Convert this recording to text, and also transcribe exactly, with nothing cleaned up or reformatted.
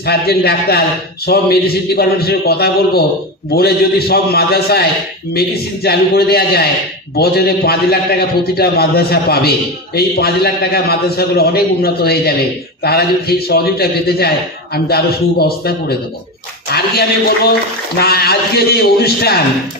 Surgeon doctor সব medicine ডিপার্টমেন্টের সঙ্গে কথা বলবো, বলে যদি সব মাদ্রাসায় মেডিসিন চালু করে দেওয়া যায়, বছরে পাঁচ লাখ টাকা প্রতিটা মাদ্রাসা পাবে। এই পাঁচ লাখ টাকা মাদ্রাসাগুলো অনেক উন্নত হয়ে যাবে। তারা যদি সেই সহযোগিতা পেতে চায়, আমি তারও সুব্যবস্থা করে দেবো। আর কি আমি বলবো না, আজকের এই অনুষ্ঠান।